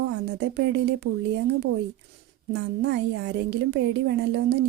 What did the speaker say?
അന്നത്തെ പേടിയിൽ പുള്ളിയങ്ങ് പോയി. നന്നായി, ആരെങ്കിലും പേടി വേണമല്ലോ എന്ന്.